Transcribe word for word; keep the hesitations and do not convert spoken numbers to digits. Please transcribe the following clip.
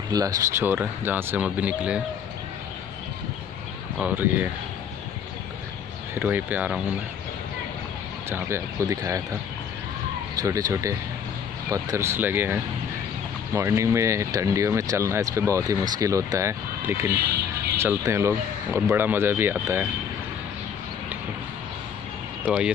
Last छोर है जहाँ से हम अभी निकले हैं, और ये फिर वहीं पे आ रहा हूँ मैं जहाँ पे आपको दिखाया था। छोटे छोटे पत्थर लगे हैं। मॉर्निंग में ठंडियों में चलना इस पे बहुत ही मुश्किल होता है, लेकिन चलते हैं लोग और बड़ा मज़ा भी आता है। ठीक है, तो आइए।